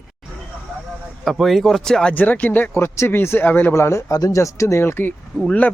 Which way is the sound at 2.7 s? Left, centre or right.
Left.